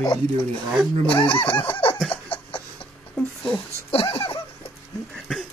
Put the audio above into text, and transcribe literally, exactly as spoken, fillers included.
You're doing it. I'm gonna do the I'm fucked.